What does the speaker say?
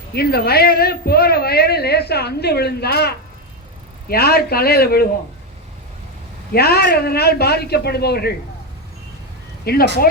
இந்த வயரு போற வயரு லேசா அந்து விழுந்தா யார் தலையில விழுகும்? யார் அதனால் பாதிக்கப்படுபவர்கள்? இந்த.